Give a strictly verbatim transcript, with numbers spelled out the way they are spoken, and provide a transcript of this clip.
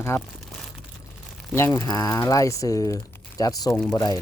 ครับ ยังหารายชื่อจัดส่งบ่ได้